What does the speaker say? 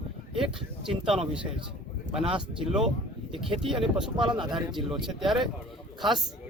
એક ચિંતાનો વિષય છે. બનાસ જિલ્લો એ ખેતી અને પશુપાલન આધારિત જિલ્લો છે, ત્યારે ખાસ.